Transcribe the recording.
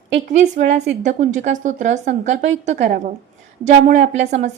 21 वेळा सिद्धकुंजिका स्तोत्र संकल्पयुक्त करावं, ज्यामुळे आपल्या समस्या.